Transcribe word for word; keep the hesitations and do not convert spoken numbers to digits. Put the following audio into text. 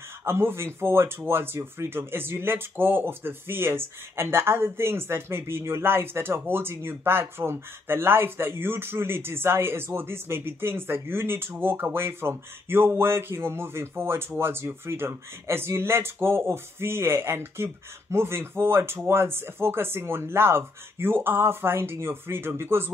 Are moving forward towards your freedom. As you let go of the fears and the other things that may be in your life that are holding you back from the life that you truly desire as well. These may be things that you need to walk away from. You're working or moving forward towards your freedom. As you let go of fear and keep moving forward towards focusing on love, you are finding your freedom, because